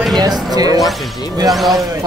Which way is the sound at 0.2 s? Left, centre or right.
Right.